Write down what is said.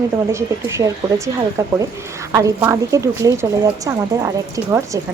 আমি তোমাদের সাথে একটু শেয়ার করেছি হালকা করে। আর এই বাঁ দিকে ঢুকলেই চলে যাচ্ছে আমাদের আর একটি ঘর, যেখানে।